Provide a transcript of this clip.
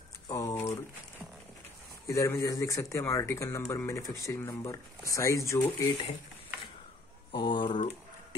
और इधर में जैसे देख सकते हैं हम article number, manufacturing number, size जो 8 है और।